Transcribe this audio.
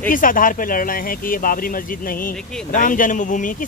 किस आधार पर लड़ रहे हैं कि ये बाबरी मस्जिद नहीं, राम जन्मभूमि है, किस?